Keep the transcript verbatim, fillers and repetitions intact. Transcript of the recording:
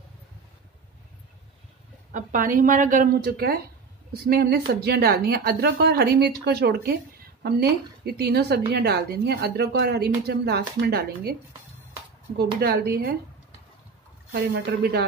अब पानी हमारा गर्म हो चुका है, उसमें हमने सब्जियां डालनी है। अदरक और हरी मिर्च को छोड़ के हमने ये तीनों सब्जियां डाल देनी है। अदरक और हरी मिर्च हम लास्ट में डालेंगे। गोभी डाल दी है, हरे मटर भी डाल।